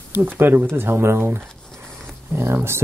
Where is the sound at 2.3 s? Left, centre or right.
Right.